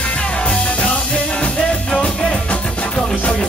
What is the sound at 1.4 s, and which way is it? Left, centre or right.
Music, left.